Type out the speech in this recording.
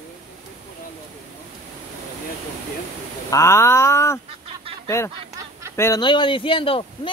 Ah, pero no iba diciendo.